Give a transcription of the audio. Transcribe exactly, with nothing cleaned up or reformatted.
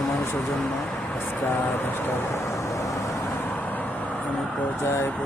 মানুষের জন্য আজকে দশটা অনেক পর্যায়ে।